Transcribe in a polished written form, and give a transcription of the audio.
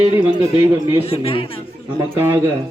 தேடி வந்த தெய்வம் இயேசுங்க. நமக்காக.